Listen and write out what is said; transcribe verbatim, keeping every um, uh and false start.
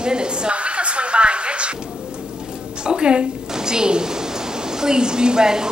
Minutes, so we can swing by and get you. Okay. Jean, please be ready.